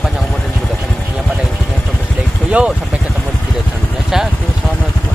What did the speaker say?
Panjang umur dan dimudahkan rezekinya. Pada intinya itu. Yuk, sampai ketemu di video selanjutnya. Assalamualaikum.